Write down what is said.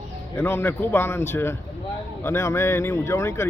એનો અમને ખૂબ આનંદ છે અને અમે એની ઉજવણી કરી.